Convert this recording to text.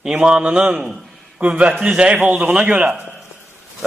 İmanının qüvvətli, zəif olduğuna görə.